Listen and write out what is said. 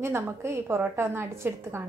ഇനി നമുക്ക് ഈ പൊറോട്ട ഒന്ന് അടിച്ചെടുത്ത് കാണാം.